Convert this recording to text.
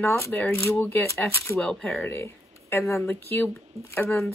Not there, you will get F2L parity. And then the cube, and then